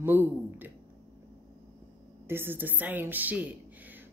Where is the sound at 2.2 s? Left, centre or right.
Right.